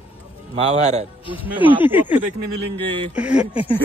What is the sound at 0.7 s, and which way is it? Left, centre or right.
Speech, right.